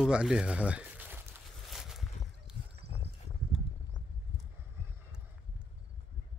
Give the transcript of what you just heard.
عليها هاي.